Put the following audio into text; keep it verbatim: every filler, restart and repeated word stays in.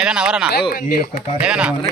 ఈ యొక్క కార్యక్రమాన్ని.